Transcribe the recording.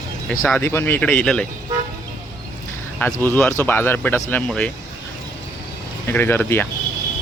ह्याच्या आधी पण मी इकडे इलेलं आहे. आज बुधवारचं बाजारपेठ असल्यामुळे इकडे गर्दी आहे.